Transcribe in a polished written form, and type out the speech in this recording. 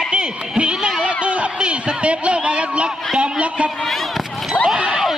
นี่ผีหน้าแล้วดูครับนี่สเต็ปเริ่มมาครับล็อกยอมล็อกครับ โอ้ย